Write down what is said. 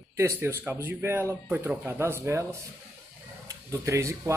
Testei os cabos de vela, foi trocado as velas do 3 e 4.